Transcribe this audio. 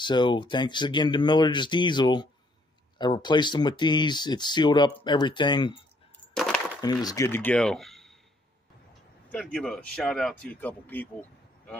So thanks again to Miller's Diesel. I replaced them with these. It sealed up everything and it was good to go. Got to give a shout out to a couple people.